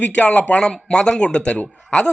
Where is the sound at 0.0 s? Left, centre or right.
Left.